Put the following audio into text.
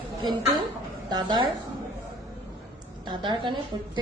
কিন্তু দাদাৰ কাৰণে প্ৰত্যেক।